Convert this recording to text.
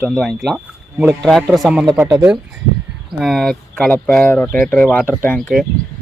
வந்து வாங்கிக்கலாம். உங்களுக்கு டிராக்டர் சம்மந்தப்பட்டது, கலப்பை, ரொட்டேட்ரு, வாட்டர் டேங்க்கு.